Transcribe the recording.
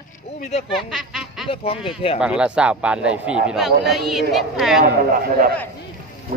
โอ้ มีแต่ของ มีแต่ของแท้ๆ บั้งละ 20 ปานได้ฟรีพี่น้อง บั้งละ 20 ค่ะ